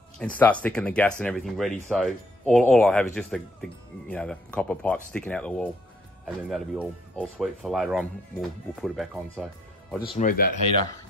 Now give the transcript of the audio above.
and start sticking the gas and everything ready. So all I have is just the copper pipe sticking out the wall, and then that'll be all sweet for later on. We'll put it back on. So I'll just remove that heater.